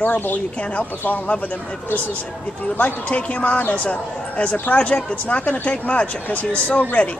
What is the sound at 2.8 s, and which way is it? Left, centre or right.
Speech, left.